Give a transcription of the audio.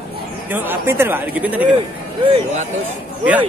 Yo, pinten, Pak? Iki pinten iki, Pak? 200. Ya.